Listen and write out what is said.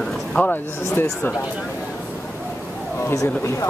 Hold on, just stay still. He's gonna.